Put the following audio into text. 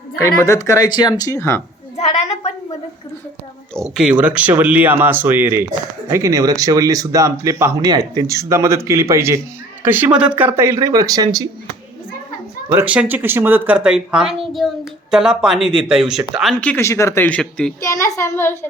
काही मदत करायची आमची? हां. झाडांना पण मदत करू शकतो आपण. ओके, वृक्षवल्ली आम्हा सोयरे, आहे की नाही? वृक्षवल्ली सुद्धा आपले पाहुणे आहेत, त्यांची सुद्धा मदत केली पाहिजे. कशी मदत करता येईल रे वृक्षांची? वृक्षांची कशी मदत करता येईल? हा. पाणी देऊन. त्याला पाणी देता येऊ शकतं. आणखी कशी करता येऊ शकते? त्यांना सांभाळू शकतो.